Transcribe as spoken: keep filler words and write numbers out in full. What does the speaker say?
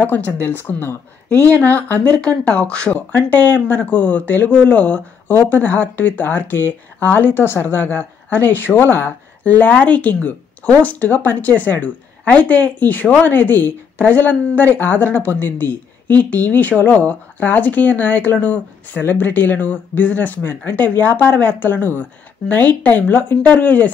కొంచెం తెలుసుకుందాం. ఈయన American talk show అంటే మనకు తెలుగులో open heart with RK, ఆలీతో సరదాగా అనే షోల ల్యారీ కింగ్ హోస్ట్గా పనిచేశాడు. అయితే ఈ షో అనేది ప్రజలందరి ఆదరణ పొందింది. ఈ టీవీ షోలో రాజకీయ నాయకులను, సెలబ్రిటీలను, బిజినెస్ మెన్ అంటే వ్యాపారవేత్తలను నైట్ టైంలో ఇంటర్వ్యూ చేశారు.